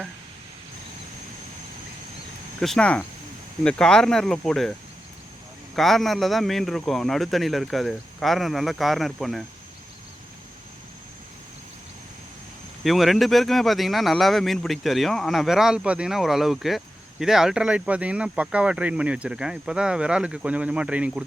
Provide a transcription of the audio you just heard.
கிருஷ்ணா, இந்த கார்னரில் போடு. கார்னரில் தான் மீன் இருக்கும், நடுத்தண்ணியில் இருக்காது. கார்னர் நல்லா கார்னர் பண்ணு. இவங்க ரெண்டு பேருக்குமே பார்த்தீங்கன்னா நல்லாவே மீன் பிடிக்க தெரியும். ஆனால் விரால் பார்த்தீங்கன்னா ஒரு அளவுக்கு. இதே அல்ட்ராலைட் பார்த்தீங்கன்னா பக்காவாக ட்ரெயின் பண்ணி வச்சுருக்கேன். இப்போ தான் விராலுக்கு கொஞ்சம் கொஞ்சமாக ட்ரைனிங் கொடுத்து.